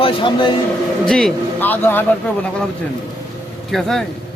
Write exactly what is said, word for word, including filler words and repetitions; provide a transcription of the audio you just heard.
ভাই সামনে জি। আধা হাটবার করবো না, কথা বলছেন ঠিক আছে?